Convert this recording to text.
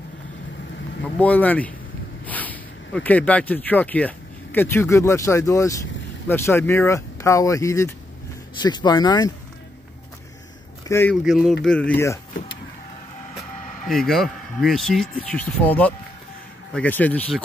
My boy Lenny. Okay, back to the truck here. Got two good left side doors, left side mirror, power heated, 6x9. Okay, we'll get a little bit of the, there you go, rear seat. It's just a fold up. Like I said, this is a